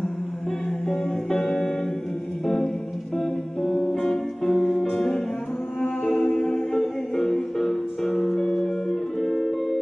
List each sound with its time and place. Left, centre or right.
0.8 s music: centre
6.2 s music: left; by 9.8 s centre